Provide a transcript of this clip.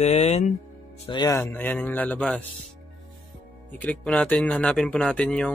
Then, so ayan yung lalabas. I-click po natin, hanapin po natin yung